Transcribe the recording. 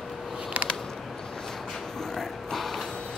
All right.